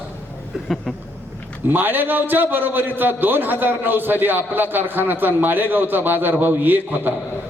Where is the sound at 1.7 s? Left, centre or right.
Right.